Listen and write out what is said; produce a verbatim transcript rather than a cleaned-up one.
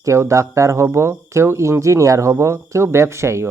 কেউ ডাক্তার হব, কেউ ইঞ্জিনিয়ার হব, কেউ ব্যবসায়ী।